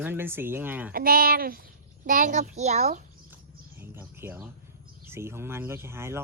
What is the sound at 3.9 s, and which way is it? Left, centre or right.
Speech, centre.